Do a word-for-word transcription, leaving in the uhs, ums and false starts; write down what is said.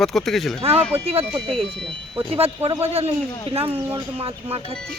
করতে গেছিলেন? হ্যাঁ, আমরা প্রতিবাদ করতে গেছিলাম। প্রতিবাদ করবো যে বিনা মার মার খাচ্ছি।